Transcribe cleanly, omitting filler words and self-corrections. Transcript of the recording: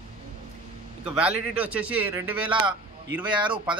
ఇక వ్యాలిడిటీ వచ్చేసి 2026.